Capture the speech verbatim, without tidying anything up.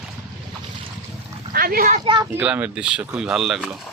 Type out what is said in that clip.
গ্রামের দৃশ্য খুবই ভালো লাগলো।